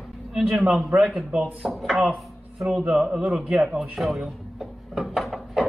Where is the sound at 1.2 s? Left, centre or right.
Right.